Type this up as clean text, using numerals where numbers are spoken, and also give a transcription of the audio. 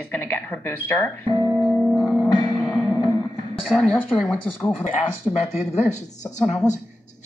She's going to get her booster. Son yesterday went to school for the asked him at the end of the day. I said, "Son, how was it?"